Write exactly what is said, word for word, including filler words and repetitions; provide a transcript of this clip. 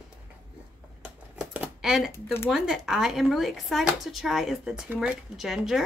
And the one that I am really excited to try is the turmeric ginger.